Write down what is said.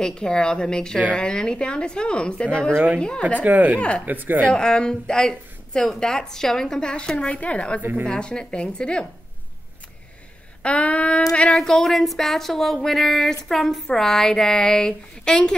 Take care of and make sure, and then he found his home. So that was really? Yeah, That's good. Yeah. That's good. So that's showing compassion right there. That was a compassionate thing to do. And our golden spatula winners from Friday. In